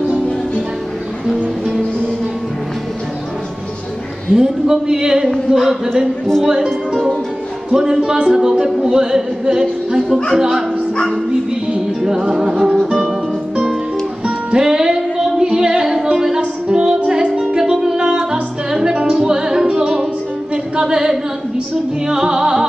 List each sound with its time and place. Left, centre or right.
4.4 s speech: centre
12.0 s speech: centre
12.6 s music: centre
14.2 s music: right
17.6 s music: centre
20.7 s singing: centre
22.0 s speech: centre